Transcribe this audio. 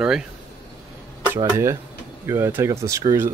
It's right here. You take off the screws at